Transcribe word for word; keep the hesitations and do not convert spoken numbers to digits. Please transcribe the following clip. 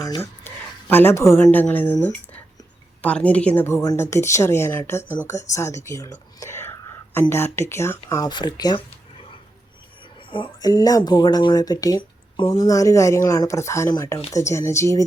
ആണ് പല ഭൂഖണ്ഡങ്ങളിൽ നിന്നും പറഞ്ഞിരിക്കുന്ന ഭൂഖണ്ഡം തിരിച്ചറിയാനായിട്ട് നമുക്ക് സാധിക്കുകയുള്ളൂ. അന്റാർട്ടിക്ക, ആഫ്രിക്ക, എല്ലാ ഭൂഖണ്ഡങ്ങളെപ്പറ്റിയും മൂന്ന് നാല് കാര്യങ്ങളാണ് പ്രധാനമായിട്ടും. അവിടുത്തെ ജനജീവിതം.